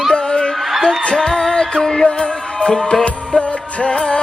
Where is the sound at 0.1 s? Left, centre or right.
Left.